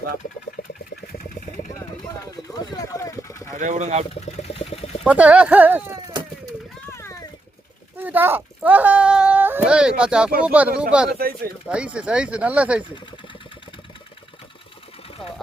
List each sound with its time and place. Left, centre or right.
2.3 s speech: centre
3.6 s speech: right
4.1 s a sound: left
5.0 s speech: centre
6.9 s a sound: centre
7.9 s speech: centre